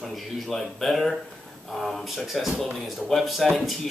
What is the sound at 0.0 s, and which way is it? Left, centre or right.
Speech, centre.